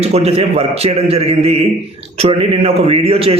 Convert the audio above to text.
కొంచెంసేపు వర్క్ చేయడం జరిగింది. చూడండి, నిన్న ఒక వీడియో చేసి.